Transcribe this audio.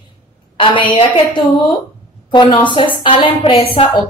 A medida que tú conoces a la empresa o